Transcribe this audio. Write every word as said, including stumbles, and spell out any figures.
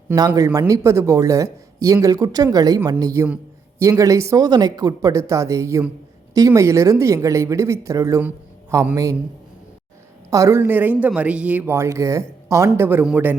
நாங்கள் மன்னிப்பது போல எங்கள் குற்றங்களை மன்னியும். எங்களை சோதனைக்கு உட்படுத்தாதேயும், தீமையிலிருந்து எங்களை விடுவித்தருளும். ஆமேன். அருள் நிறைந்த மரியே வாழ்க, ஆண்டவர் உம்முடனே.